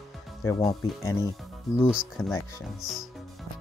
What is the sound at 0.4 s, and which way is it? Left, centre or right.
Speech, centre.